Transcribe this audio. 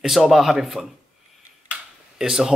It's all about having fun. It's the whole